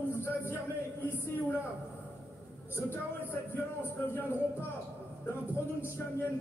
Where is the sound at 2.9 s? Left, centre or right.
Left.